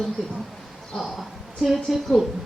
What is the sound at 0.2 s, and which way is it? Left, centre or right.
A woman's voice, centre.